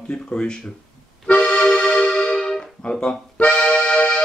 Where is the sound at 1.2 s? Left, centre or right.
Left.